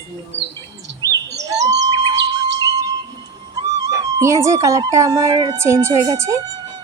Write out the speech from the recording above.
পেঁয়াজের কালারটা আমার চেঞ্জ হয়ে গেছে।